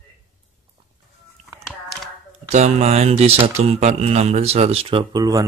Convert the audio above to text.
Kita main di 146, berarti 120-an.